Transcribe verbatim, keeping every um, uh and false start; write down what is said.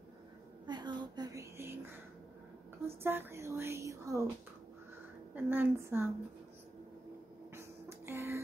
I hope everything goes exactly the way you hope, and then some. And